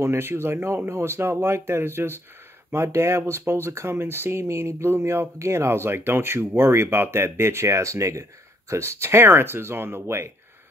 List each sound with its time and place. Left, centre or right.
0.0 s speech: right